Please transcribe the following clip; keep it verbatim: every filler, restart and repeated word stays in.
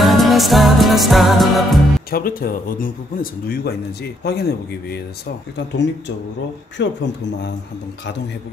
카브레터 어느 부분에서 누유가 있는지 확인해 보기 위해서 일단 독립적으로 fuel pump만 한번 가동해 보겠습니다.